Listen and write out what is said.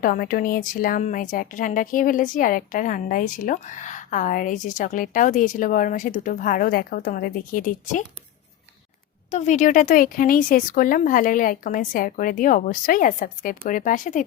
Tomato নিয়েছিলাম, এই যে একটা ঠান্ডা খেয়ে ফেলেছি আর একটা ঠান্ডাই ছিল। আর এই যে চকলেটটাও দিয়েছিল বড় মাসে, দুটো ভাঁড়ও দেখাও তোমাদের দেখিয়ে দিচ্ছি। তো ভিডিওটা তো এখানেই শেষ করলাম। ভালো লাগলে like comment share করে দিও অবশ্যই, আর সাবস্ক্রাইব করে পাশে থেকো।